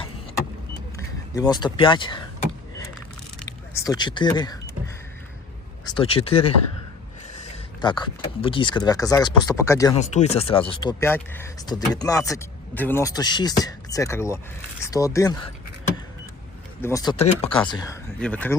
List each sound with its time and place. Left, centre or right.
0.9 s speech: centre
3.8 s speech: centre
5.8 s speech: centre
7.8 s speech: centre
16.8 s speech: centre